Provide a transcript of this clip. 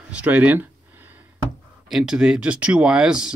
Straight in into the just two wires.